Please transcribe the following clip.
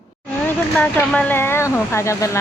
เอ้ยคุณตากลับมาแล้วโหพากันไป